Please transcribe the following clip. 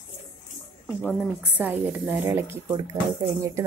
അപ്പോൾ ഒന്ന് മിക്സായി വരുന്നവരെ ഇളക്കി കൊടുക്കുക. അത് കഴിഞ്ഞിട്ട്.